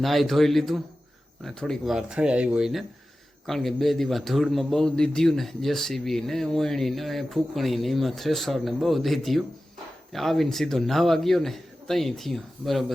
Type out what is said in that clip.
નાહી ધોઈ લીધું અને થોડીક વાર થઈ આવી હોય ને, કારણ કે 2 દિવસ ધૂળમાં બહુ દીધ્યું ને, જેસીબી ને ઓયણી ને ફૂકણી ને એમાં થ્રેસર ને બહુ દીધ્યું. આવીને સીધો નાહવા ગયો ને તઈ થયું બરાબર.